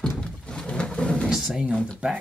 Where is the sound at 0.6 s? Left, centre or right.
Left.